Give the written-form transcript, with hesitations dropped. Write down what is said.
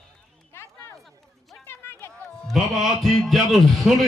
Baba Atik Jado.